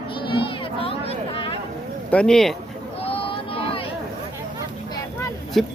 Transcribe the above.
23,000 ตัวนี้ โอ้น้อย 8,000 สิบ